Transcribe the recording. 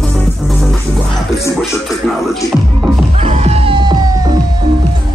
What happens, you worship technology.